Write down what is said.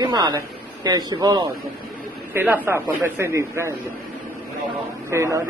Male, che è scivoloso. Se la s'acqua per in prende. Se la.